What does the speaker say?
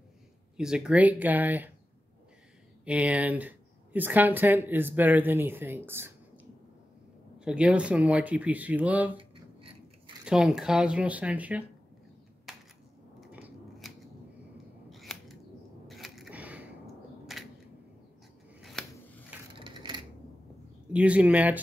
He's a great guy, and his content is better than he thinks. So give him some YTPC love. Tell him Cosmo sent you. Using matches.